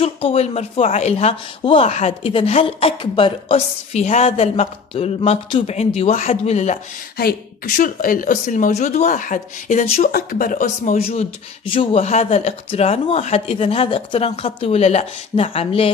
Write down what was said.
القوة المرفوعة إلها؟ واحد. إذا هل أكبر أس في هذا المكتوب عندي واحد ولا لا؟ هي شو الأس الموجود؟ واحد. إذا شو أكبر أس موجود جوا هذا الاقتران؟ واحد. إذا هذا اقتران خطي ولا لا؟ نعم. ليش؟